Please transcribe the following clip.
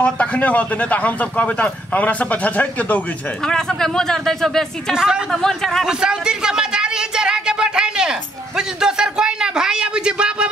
तखने होत, नहीं त हम सब कहबै त हमरा सब झझक के दौगै छै। हमरा सबके मोजर दै छौ बेसी चढ़ा के त मन चढ़ा के। उ सौतीन के मतारी ही चढ़ा के बैठाने बुझ, दोसर कोई ना भाई अबै छै बाप।